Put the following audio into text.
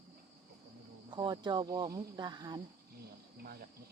ผมก็ไม่รู้ พจวมุกดาหาร นี่ครับมาจากมุก